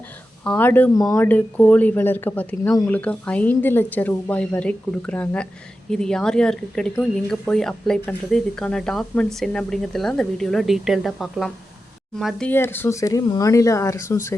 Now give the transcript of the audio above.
ஆடு, மாடு, கோழி வளர்க்க பார்த்திங்கன்னா உங்களுக்கு 5 லட்சம் ரூபாய் வரை கொடுக்குறாங்க. இது யார் யாருக்கு கிடைக்கும், எங்கே போய் அப்ளை பண்ணுறது, இதுக்கான டாக்குமெண்ட்ஸ் என்ன அப்படிங்கிறதெல்லாம் இந்த வீடியோவில் டீட்டெயில்டாக பார்க்கலாம். மத்திய அரசும் சரி, மாநில அரசும் சரி.